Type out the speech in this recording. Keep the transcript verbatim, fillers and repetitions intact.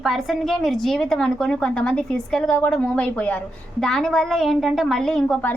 పర్సన్కే మీరు జీవితం అనుకొని కొంతమంది ఫిజికల్గా కూడా మూవ్ అయిపోయారు. దానివల్ల ఏంటంటే మళ్ళీ ఇంకో పర్సన్.